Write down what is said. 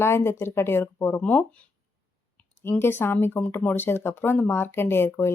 இந்த திருக்கடையூருக்கு போகிறோமோ இங்கே சாமி கும்பிட்டு முடிச்சதுக்கப்புறம் அந்த மார்க்கண்டேயர் கோயில்.